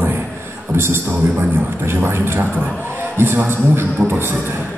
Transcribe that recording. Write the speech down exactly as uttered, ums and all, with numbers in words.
Aby se z toho vymanil. Takže vážení přátelé, jestli vás můžu poprosit.